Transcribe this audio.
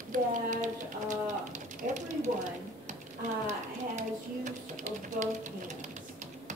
That everyone has use of both hands.